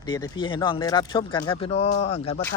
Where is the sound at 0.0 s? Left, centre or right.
Centre.